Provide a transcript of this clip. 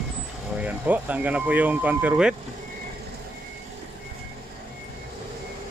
So ayan po, tanggal na po yung counterweight.